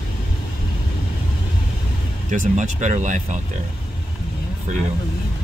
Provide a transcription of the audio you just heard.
There's a much better life out there for you.